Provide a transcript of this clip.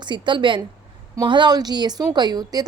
શીતલબેન મહારાઉલજીએ શું કહ્યું તે?